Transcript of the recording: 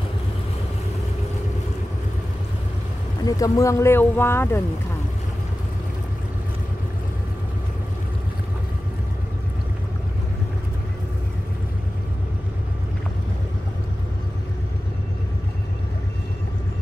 อันนี้ก็เมืองเลวาเดนค่ะ